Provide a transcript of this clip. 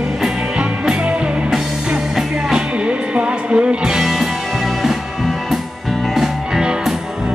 And the bird just began was faster.